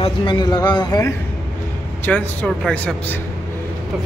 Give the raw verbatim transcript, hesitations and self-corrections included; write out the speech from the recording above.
आज मैंने लगाया है चेस्ट और ट्राइसेप्स। तो।